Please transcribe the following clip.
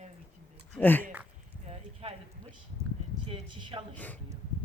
Evin içinde. Çiçeğe 2 aylıkmış. Çiş alıştırıyor.